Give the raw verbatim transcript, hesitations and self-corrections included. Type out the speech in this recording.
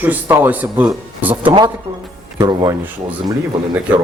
Щось сталося б з автоматикою, керування йшло з землі, вони не керували.